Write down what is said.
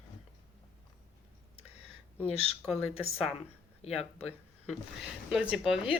Ніж коли ти сам, якби. Ну, типу, віриш.